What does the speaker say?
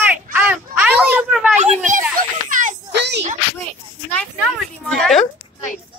I will supervise you with that. Wait, knife now or do you want that? Yeah.